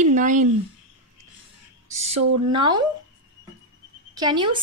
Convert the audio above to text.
9. So now can you